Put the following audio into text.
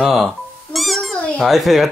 무슨 소리야? 아이패드.